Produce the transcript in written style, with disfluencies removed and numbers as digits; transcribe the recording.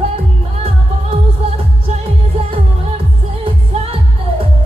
My bones, but chains and whips excite.